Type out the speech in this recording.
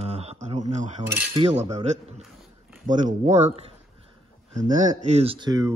I don't know how I feel about it, but it'll work. And that is to